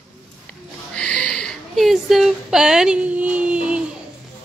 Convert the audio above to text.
You're so funny.